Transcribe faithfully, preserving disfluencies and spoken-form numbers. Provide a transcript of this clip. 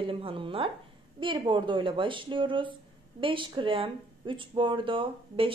Hanımlar. Bir bordo ile başlıyoruz. beş krem, üç bordo, beş.